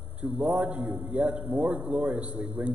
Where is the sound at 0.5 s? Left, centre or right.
Right.